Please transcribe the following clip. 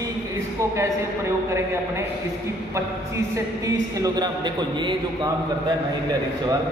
इसको कैसे प्रयोग करेंगे अपने, इसकी 25 से 30 किलोग्राम। देखो ये जो काम करता है ना हरी शैवाल।